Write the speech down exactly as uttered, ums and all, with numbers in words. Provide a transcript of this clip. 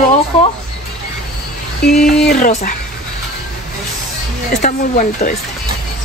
Rojo y rosa. Está muy bonito este.